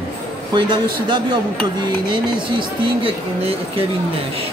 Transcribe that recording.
Poi in WCW ho avuto di Nemesi, Sting e Kevin Nash.